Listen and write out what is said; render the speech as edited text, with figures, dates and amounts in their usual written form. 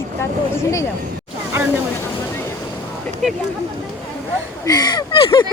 ওইখানটাই যাও।